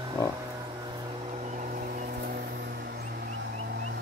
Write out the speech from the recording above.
Ó.